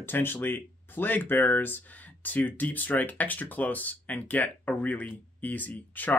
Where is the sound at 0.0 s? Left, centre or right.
Left.